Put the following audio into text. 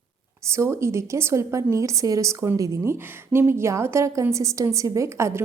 So ಇದಕ್ಕೆ ಸ್ವಲ್ಪ ನೀರು ಸೇರಿಸ್ಕೊಂಡಿದ್ದೀನಿ. ನಿಮಗೆ ಯಾವ ಥರ ಕನ್ಸಿಸ್ಟೆನ್ಸಿ ಬೇಕು ಅದ್ರ.